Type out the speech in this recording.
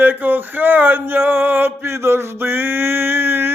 Кохання, підожди.